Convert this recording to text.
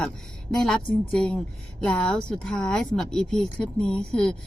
ได้รับจริงๆ แล้วสุดท้ายสำหรับ EP คลิปนี้คือ